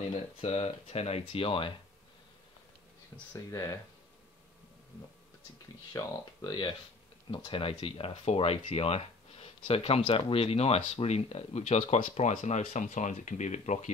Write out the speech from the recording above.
In at 1080i, as you can see there, not particularly sharp, but yeah, not 1080, 480i. So it comes out really nice, really, which I was quite surprised. I know sometimes it can be a bit blocky.